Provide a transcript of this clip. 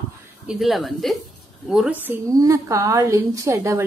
இதுல வந்து ஒரு சின்ன 1/4 இன்ச் இடைவெளி.